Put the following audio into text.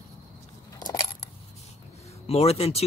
More than